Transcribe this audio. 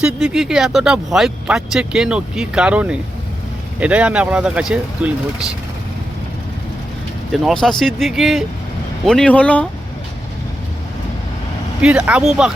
সিদ্দিকীকে এতটা ভয় পাচ্ছে কেন, কি কারণে, এটাই আমি আপনাদের কাছে তুলে ধরছি। যে নওশাদ সিদ্দিকী উনি হলো পীর আবু।